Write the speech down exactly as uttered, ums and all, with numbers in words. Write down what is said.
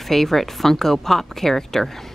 Favorite Funko Pop character.